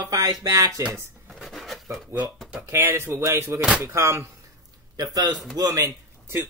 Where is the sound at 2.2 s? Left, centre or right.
Centre.